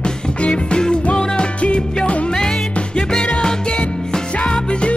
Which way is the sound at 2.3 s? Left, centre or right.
Centre.